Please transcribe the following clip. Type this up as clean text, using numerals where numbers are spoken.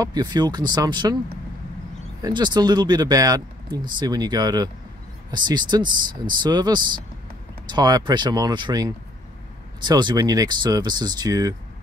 Your fuel consumption, and just a little bit about, you can see when you go to assistance and service, tyre pressure monitoring, it tells you when your next service is due.